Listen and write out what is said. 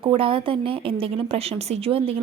കൂടാതെ തന്നെ എന്തെങ്കിലും പ്രശ്നം, സിജു എന്തെങ്കിലും